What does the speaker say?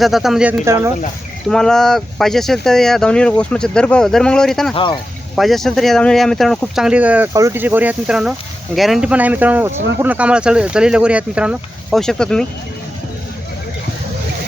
दातामध्ये आहेत मित्रांनो. तुम्हाला पाहिजे असेल तर या दावणीवर वसमतच्या दर दर मंगळवारी येतं ना? हो. पाहिजे असेल तर या दावणीवर या मित्रांनो. खूप चांगली क्वालिटीची गोरी आहेत मित्रांनो. गॅरंटी पण आहे मित्रांनो. संपूर्ण कामाला चललेल्या गोरी आहेत मित्रांनो. पाहू शकता तुम्ही.